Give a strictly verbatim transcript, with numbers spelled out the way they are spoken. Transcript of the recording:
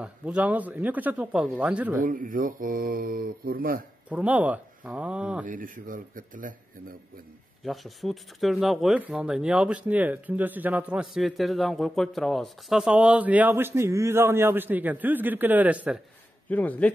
Бул жагыңыз эмне көчөт болуп калды, бул анжирби? Бул жок, курма. Курмабы? Элишик алып кетти эле, эме кылып койдум. Жакшы, суу түтүктөрүн дагы коюп, мындай необычный түндөсү жана турган светтерди дагы коюп коюптур абабыз. Кыскасы, абабыз необычный, үйү дагы необычный экен. Түз кирип келе бересиздер. Жүрүңүз.